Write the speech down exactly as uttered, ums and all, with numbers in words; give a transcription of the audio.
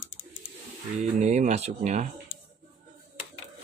Ini masuknya.